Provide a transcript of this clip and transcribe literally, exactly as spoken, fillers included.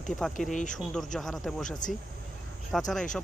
পাখির এই সৌন্দর্য হারাতে বসেছি। তাছাড়া এসব।